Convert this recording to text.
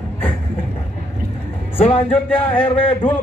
Selanjutnya RW.